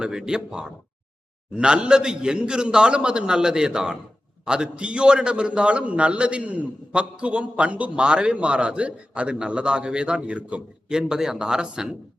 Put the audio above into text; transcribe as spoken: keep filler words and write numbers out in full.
வேண்டிய பாடம். நல்லது எங்கிருந்தாலும் அது நல்லதே தான். அது தீயோரிடம் இருந்தாலும் நல்லதின் பக்குவம் பண்பு மாறவே மாறாது, அது நல்லதாகவே தான் இருக்கும் என்பதை அந்த அரசன்.